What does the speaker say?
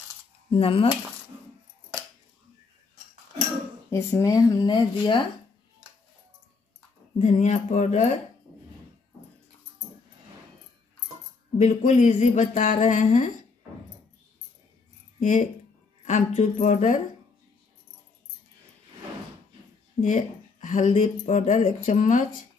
नमक, इसमें हमने दिया धनिया पाउडर। बिल्कुल इजी बता रहे हैं। ये आमचूर पाउडर, ये हल्दी पाउडर 1 चम्मच।